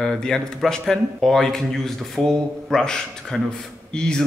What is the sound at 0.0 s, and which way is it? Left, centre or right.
A man's voice, centre.